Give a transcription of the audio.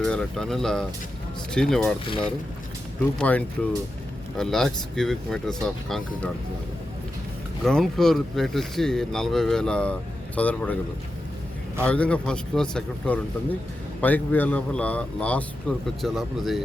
వేల టన్నుల స్టీల్ని వాడుతున్నారు. 2.2 lakhs cubic meters of concrete వాడుతున్నారు. Ground floor plate వచ్చి 40,000 చదరపడుగులు. ఆ విధంగా first floor, second floor ఉంటుంది. పైకి పోయే లోపల, లాస్ట్ ఫ్లోర్కి వచ్చే లోపల అది.